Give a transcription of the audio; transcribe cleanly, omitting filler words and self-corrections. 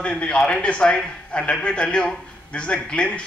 In the R&D side, and let me tell you, this is a glimpse.